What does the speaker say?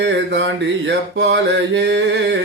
தாண்டிய பாலையே.